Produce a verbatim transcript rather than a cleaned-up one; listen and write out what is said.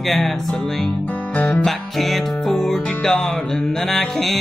Gasoline. If I can't afford you, darling, then I can't.